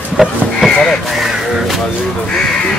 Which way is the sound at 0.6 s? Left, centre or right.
Centre.